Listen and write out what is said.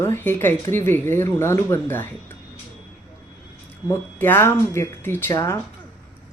हे काहीतरी वेगळे ऋणानुबंध आहेत. मग त्या व्यक्तीच्या.